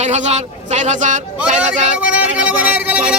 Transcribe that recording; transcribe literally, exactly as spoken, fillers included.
চার হাজার, চার হাজার, চার হাজার।